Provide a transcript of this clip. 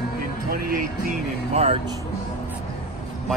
In 2018, in March, my